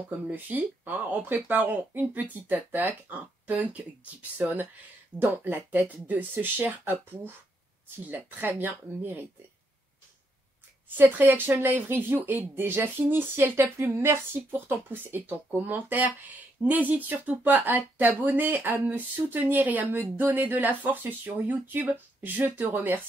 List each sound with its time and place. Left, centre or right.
0.3 s speech: right
11.0 s speech: right